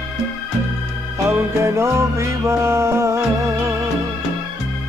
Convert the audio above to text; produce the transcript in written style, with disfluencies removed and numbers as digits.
Aunque no viva.